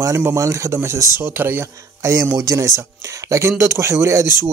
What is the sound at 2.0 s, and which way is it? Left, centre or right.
Speech, right.